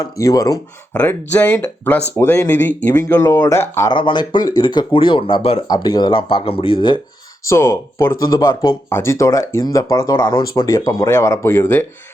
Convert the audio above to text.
இவரும் red giant plus Udhayanidhi இவங்களோட அரவணைப்பில் இருக்கக்கூடிய ஒரு நபர் அப்படிங்கிறதெல்லாம் பார்க்க முடியுது. ஸோ பொறுத்திருந்து பார்ப்போம் அஜித்தோட இந்த படத்தோட அனௌன்ஸ்மெண்ட் எப்போ முறையாக வரப்போகிறது.